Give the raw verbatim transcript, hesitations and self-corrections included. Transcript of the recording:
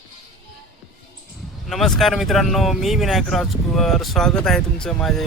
नमस्कार मित्रांनो, मी विनायक राजकुवर. स्वागत आहे तुमचं माझ्या.